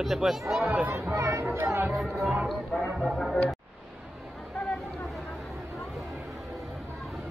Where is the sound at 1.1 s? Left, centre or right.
Right.